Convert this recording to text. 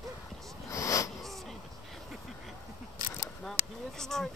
Now, he is a very